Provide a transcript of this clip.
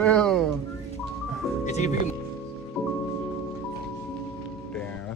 Damn.